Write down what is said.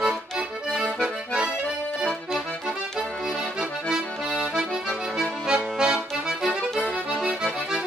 (no speech)